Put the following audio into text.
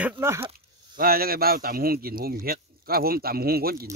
เนาะ ว่าจะไอ้บ่าวตำหุ่งกินผมเผ็ด ก็ผมตำหุ่งคนกิน